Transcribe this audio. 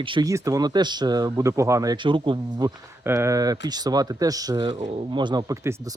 Якщо їсти, воно теж буде погано. Якщо руку в піч совати, теж можна опектись до.